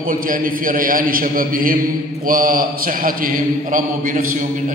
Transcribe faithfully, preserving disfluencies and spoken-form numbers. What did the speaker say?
قلت يعني في ريعان شبابهم وصحتهم رموا بنفسهم من.